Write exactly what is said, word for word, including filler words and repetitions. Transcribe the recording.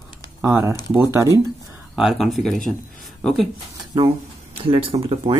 R R, both are in R configuration. Okay, now let's come to the point.